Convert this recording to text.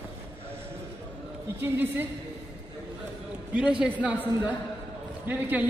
İkincisi, güreş esnasında gereken